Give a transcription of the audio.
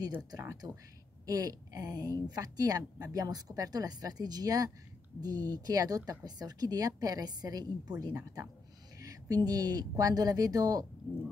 Di dottorato e infatti abbiamo scoperto la strategia che adotta questa orchidea per essere impollinata. Quindi quando la vedo